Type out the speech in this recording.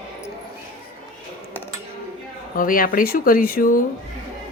હવે આપણે શું કરીશું?